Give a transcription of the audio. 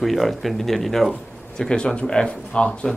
以2，变0.025，就可以算出 F 啊，算。